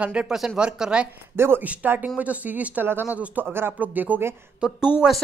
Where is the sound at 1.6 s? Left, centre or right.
Right.